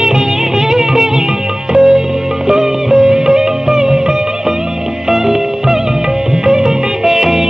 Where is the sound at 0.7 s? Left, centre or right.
Centre.